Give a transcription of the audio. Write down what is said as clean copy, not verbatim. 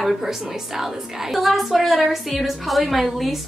I would personally style this guy. The last sweater that I received was probably my least